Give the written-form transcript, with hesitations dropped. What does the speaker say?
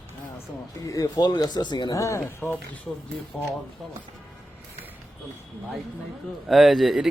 হ্যাঁ, আছে। ফল গাছ আছে এখানে? হ্যাঁ, সবজি, ফল সব আছে। লাইট নাই তো। এই যে।